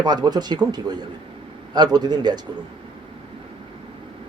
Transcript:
5 বছর শিখুন, ঠিক হয়ে যাবে। আর প্রতিদিন রেয়াজ করুন।